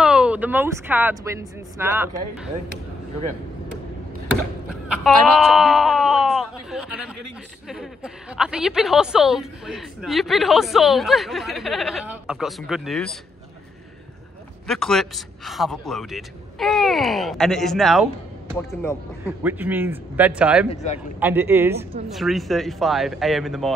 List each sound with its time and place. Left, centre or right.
0.0 s speech: centre
5.0 s a sound: centre
7.6 s a woman's voice: centre
14.7 s a woman's voice: centre
19.2 s a woman's voice: centre
20.7 s a man's voice: centre
21.2 s a woman's voice: centre